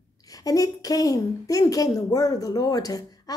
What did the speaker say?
And then came the word of the Lord to